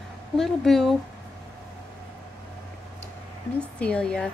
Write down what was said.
Little Boo. Miss Celia.